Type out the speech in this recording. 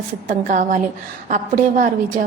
సిద్ధం కావాలి. అప్పుడే వారు విజయ.